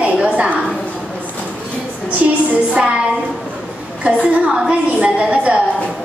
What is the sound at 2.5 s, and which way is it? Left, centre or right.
Speech, right.